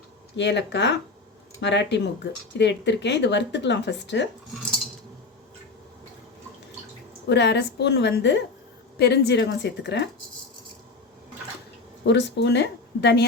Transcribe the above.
ஏலக்காய், மராட்டி மொக்கு இதை எடுத்திருக்கேன். இது வறுத்துக்கலாம். ஃபஸ்ட்டு ஒரு அரை ஸ்பூன் வந்து பெருஞ்சீரகம் சேர்த்துக்கிறேன். ஒரு ஸ்பூனு தனியா.